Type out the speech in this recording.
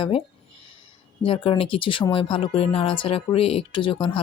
যার কারণে কিছু সময় ভালো করে নাড়াচাড়া করে একটু যখন